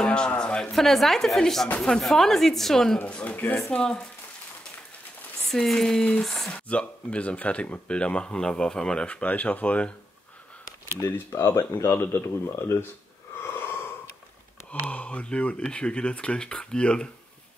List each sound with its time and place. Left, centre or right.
0.0 s cattle: centre
0.4 s speech: centre
3.1 s speech: centre
5.5 s speech: centre
6.5 s speech: left
9.0 s speech: left
11.4 s speech: left
13.5 s wheeze: left
14.7 s speech: left